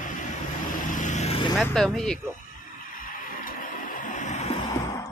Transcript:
เดี๋ยวแม่เติมให้อีกลูก